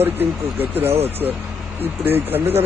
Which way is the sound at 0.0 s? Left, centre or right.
Right.